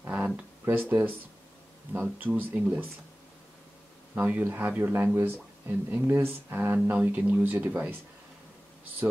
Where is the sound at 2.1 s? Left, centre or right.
Right.